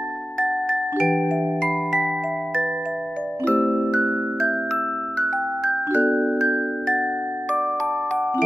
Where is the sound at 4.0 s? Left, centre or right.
Centre.